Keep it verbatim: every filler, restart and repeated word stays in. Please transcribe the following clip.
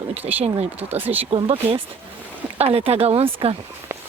Mi tutaj sięgnąć, bo to dosyć głębokie jest. Ale ta gałązka.